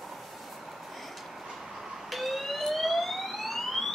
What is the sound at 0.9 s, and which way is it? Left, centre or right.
Vehicle, centre.